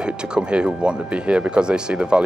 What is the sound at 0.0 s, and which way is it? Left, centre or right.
Speech, right.